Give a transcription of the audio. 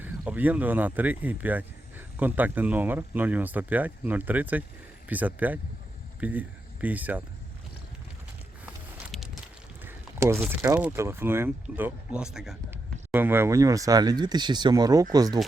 Об'єм двигуна 3,5. Контактний номер 095 030 55 50. Кого зацікавило, телефонуємо до власника. BMW в універсалі 2007 року з.